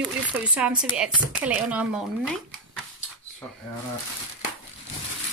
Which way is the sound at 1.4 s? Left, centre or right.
Centre.